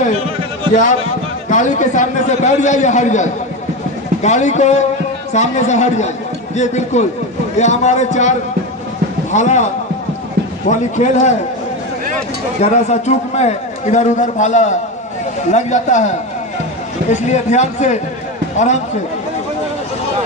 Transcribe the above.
कि आप गाड़ी के सामने से बैठ जाए या हट जाए, गाड़ी को सामने से हट जाए। जी बिल्कुल, ये हमारे चार भाला वाली खेल है, जरा सा चूक में इधर उधर भाला लग जाता है, इसलिए ध्यान से आराम से।